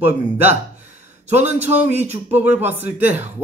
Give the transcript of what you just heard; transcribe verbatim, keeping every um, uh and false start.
주법입니다. 저는 처음 이 주법을 봤을 때.